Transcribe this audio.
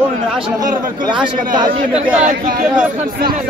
من 10 تاع الليل. 150.